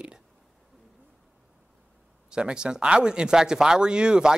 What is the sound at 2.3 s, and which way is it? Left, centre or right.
Speech, centre.